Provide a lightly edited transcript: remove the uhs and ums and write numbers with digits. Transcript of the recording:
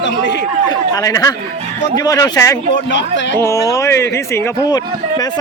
ต้องรีบ อะไรนะ ยูโบทองแสง โบนน้องแสง โอ้ยพี่สิงห์ก็พูดแม่